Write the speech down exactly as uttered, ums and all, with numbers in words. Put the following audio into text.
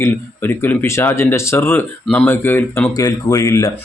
ഒരിക്കലും പിശാചിന്റെ ഷർറ് നമുക്ക് നമുക്ക് ഏൽക്കുകയില്ല.